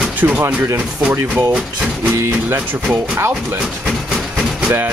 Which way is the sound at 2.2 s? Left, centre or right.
Right.